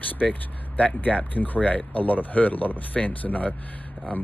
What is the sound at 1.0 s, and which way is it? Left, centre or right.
Speech, left.